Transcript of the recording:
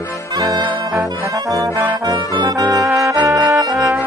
(no speech)